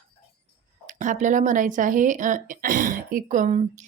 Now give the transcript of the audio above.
आपल्याला म्हणायचं आहे.